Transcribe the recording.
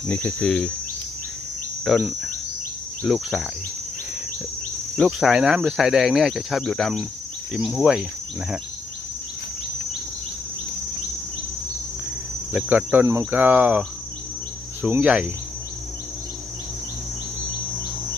นี่ก็คือ ต้น ลูกสาย ลูกสายน้ำหรือสายแดงเนี่ยจะชอบอยู่ตามริมห้วยนะฮะ แล้วก็ต้นมันก็ สูงใหญ่